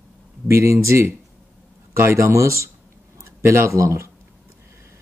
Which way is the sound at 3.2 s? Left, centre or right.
Right.